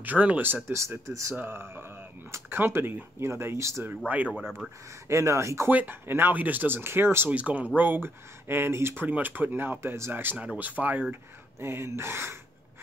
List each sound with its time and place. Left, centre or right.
0.0 s speech: right
0.7 s speech: right
1.4 s speech: right
5.0 s speech: right
5.7 s speech: right
7.2 s speech: right
9.0 s speech: right
10.4 s speech: right
11.6 s speech: right